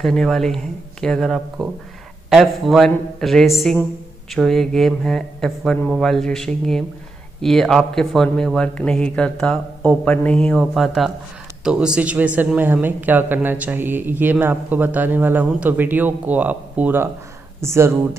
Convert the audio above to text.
करने वाले हैं कि अगर आपको F1 racing जो ये गेम है, F1 mobile racing game, ये आपके फ़ोन में वर्क नहीं करता, ओपन नहीं हो पाता, तो उस सिचुएशन में हमें क्या करना चाहिए ये मैं आपको बताने वाला हूँ। तो वीडियो को आप पूरा ज़रूर।